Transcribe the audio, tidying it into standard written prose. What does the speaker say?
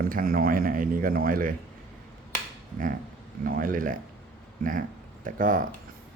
อนข้างน้อยนะไอ้นี้ก็น้อยเลย นะน้อยเลยแหละ นะฮะแต่ก็